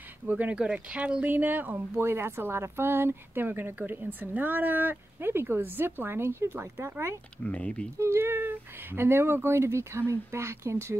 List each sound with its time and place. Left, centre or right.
0.3 s speech: right
7.4 s speech: centre
8.0 s speech: right